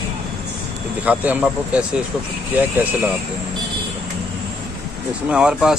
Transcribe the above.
तो दिखाते हैं हम आपको कैसे इसको फिट किया है, कैसे लगाते हैं। इसमें हमारे पास।